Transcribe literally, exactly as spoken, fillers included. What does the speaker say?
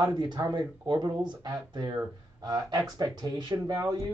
The atomic orbitals at their uh, expectation value.